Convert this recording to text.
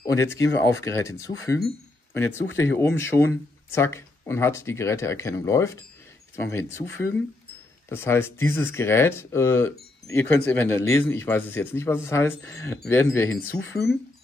Und jetzt gehen wir auf Gerät hinzufügen. Und jetzt sucht er hier oben schon, zack, und hat die Geräteerkennung läuft. Jetzt machen wir hinzufügen. Das heißt, dieses Gerät, ihr könnt es eventuell lesen, ich weiß es jetzt nicht, was es heißt, werden wir hinzufügen.